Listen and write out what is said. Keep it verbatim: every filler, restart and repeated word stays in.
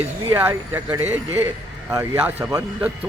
S B आयच्याकडे जे अ, या संबंध.